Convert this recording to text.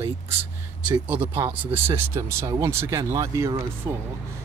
Leaks to other parts of the system. So once again, like the Euro 4,